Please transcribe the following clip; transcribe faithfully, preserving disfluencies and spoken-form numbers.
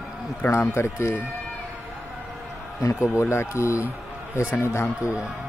प्रणाम करके उनको बोला कि हे शनि धाम के।